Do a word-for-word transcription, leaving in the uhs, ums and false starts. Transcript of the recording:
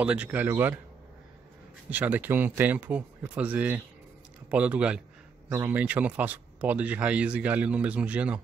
Poda de galho agora. Já daqui a um tempo eu fazer a poda do galho. Normalmente eu não faço poda de raiz e galho no mesmo dia não.